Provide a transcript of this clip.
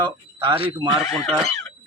తారీఖు మారకుండా.